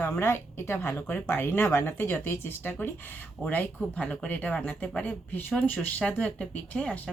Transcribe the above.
আমরা এটা ভালো করে পারি না বানাতে, যতই চেষ্টা করি ওরাই খুব ভালো করে এটা বানাতে পারে। ভীষণ সুস্বাদু একটা পিঠে। আশা।